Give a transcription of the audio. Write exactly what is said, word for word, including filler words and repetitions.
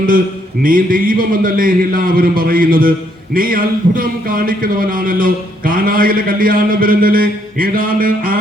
നീ ദൈവമെന്നല്ലേ എല്ലാവരും പറയുന്നത്? നീ അത്ഭുതം കാണിക്കുന്നവനാണല്ലോ. കാനായിലെ കല്യാണ വിരുന്നിലെ ഏതാണ്ട്.